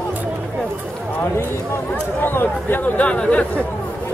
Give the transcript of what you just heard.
Ali ima ono jednog dana, ne znam.